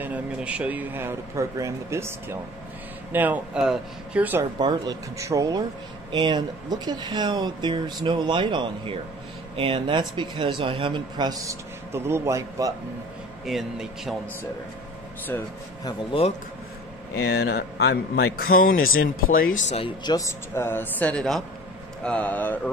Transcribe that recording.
And I'm going to show you how to program the Bisque kiln. Now, here's our Bartlett controller, and look at how there's no light on here. And that's because I haven't pressed the little white button in the kiln sitter. So have a look, and my cone is in place. I just set it up.